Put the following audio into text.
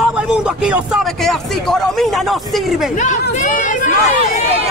Todo el mundo aquí lo sabe que así Coromina no sirve. ¡No sirve! No sirve.